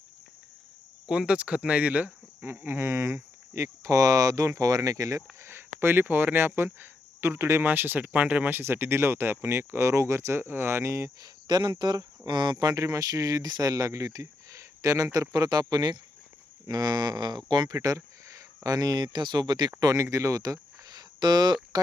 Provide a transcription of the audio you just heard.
कोणतंच खत नाही दिलं. एक दोन फवारण्या केल्यात. पहिली फवारणी आपण तुडतुडे माशासाठी, पांढऱ्या माशीसाठी दिलं होतं आपण एक रोगरचं, आणि त्यानंतर पांढरी माशी दिसायला लागली होती. त्यानंतर परत आपण एक कॉम्प्युटर आणि त्यासोबत एक टॉनिक दिलं होतं. तर काय.